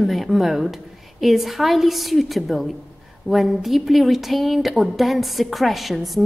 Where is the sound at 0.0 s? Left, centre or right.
Centre.